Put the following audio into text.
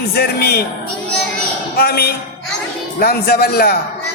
জের মি, আমি, লাম জাবাল্লা।